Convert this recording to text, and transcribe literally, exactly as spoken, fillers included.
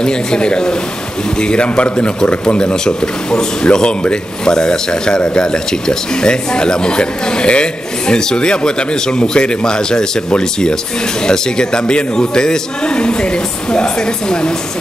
En general. Y, y gran parte nos corresponde a nosotros, los hombres, para agasajar acá a las chicas, ¿eh? A la mujer, ¿eh? En su día, porque también son mujeres más allá de ser policías. Así que también ustedes... Mujeres, somos seres humanos.